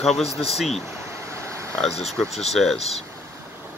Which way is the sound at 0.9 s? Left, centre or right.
Right.